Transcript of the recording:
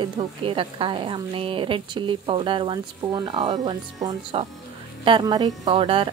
धो के रखा है हमने। Red chilli powder 1 spoon और 1 spoon turmeric powder.